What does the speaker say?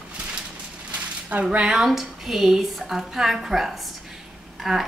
A round piece of pie crust.